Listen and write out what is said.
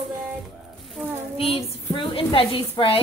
Thieves Fruit and Veggie Spray.